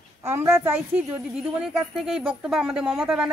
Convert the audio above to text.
আমরা চাইছি যদি দিদিমণির কাছ থেকে এই বক্তব্য আমাদের মমতা ব্যানার্জি।